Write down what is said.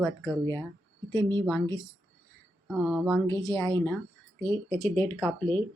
सुरुवात करूया. इथे मी वांगे जे आहे ना ते त्याचे देठ कापले.